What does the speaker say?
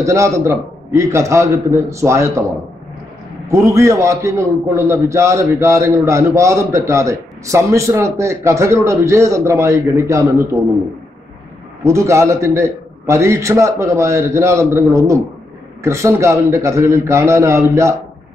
രചനാതന്ത്രം ഈ കഥാകൃത്തിന് സ്വായത്തമാണ്. കുറുകിയ വാക്യങ്ങൾ ഉൾക്കൊള്ളുന്ന വിചാര വികാരങ്ങളുടെ അനുപാതം തെറ്റാതെ സമ്മിശ്രണത്തെ കഥകളുടെ വിജയതന്ത്രമായി ഗണിക്കാമെന്ന് തോന്നുന്നു. പുതുകാലത്തിന്റെ പരീക്ഷണാത്മകമായ രചനാതന്ത്രങ്ങളൊന്നും കൃഷ്ണൻ കാവിലിന്റെ കഥകളിൽ കാണാനാവില്ല.